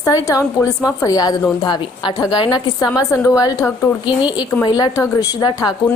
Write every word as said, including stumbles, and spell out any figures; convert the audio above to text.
Town પોલીસમાં ફરિયાદ નોંધાવી. આ ઠગાઈના કિસ્સામાં સંડોવાયેલ ઠગ ટોળકીની એક મહિલા ઠગ રિશિદા ઠાકુર.